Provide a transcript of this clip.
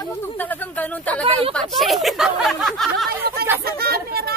Talagang ganun talaga ang pag-shake. Lumayo kayo sa camera.